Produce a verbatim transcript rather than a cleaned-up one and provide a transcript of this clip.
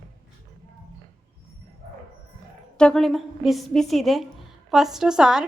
ತಗೊಳ್ಳಿಮ್ಮ, ಬಿಸಿ ಬಿಸಿ ಇದೆ. ಫಸ್ಟು ಸಾರು.